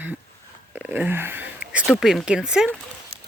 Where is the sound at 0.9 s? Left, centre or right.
Right.